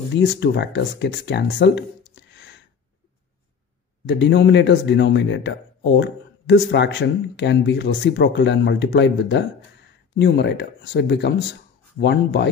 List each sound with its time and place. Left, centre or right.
0.1 s speech: left
2.3 s a sound: left
4.1 s speech: left